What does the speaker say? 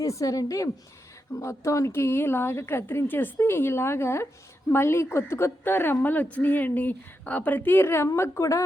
చేశారంటే మొత్తానికి ఇలాగ కత్తిరించేస్తే ఇలాగా మళ్ళీ కొత్త కొత్త రెమ్మలు వచ్చినాయండి. ఆ ప్రతి రెమ్మకు కూడా.